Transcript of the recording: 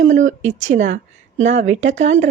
ఇచ్చిన నా విటకాండ్ర.